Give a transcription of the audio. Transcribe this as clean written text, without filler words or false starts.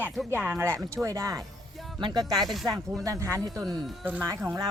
ทุกอย่างแหละมันช่วยได้ มันก็กลายเป็นสร้างภูมิต้านทานให้ต้นไม้ของเรา